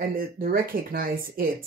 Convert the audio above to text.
And they recognize it.